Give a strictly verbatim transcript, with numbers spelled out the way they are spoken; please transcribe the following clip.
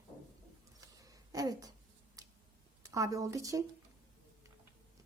Evet. A B olduğu için.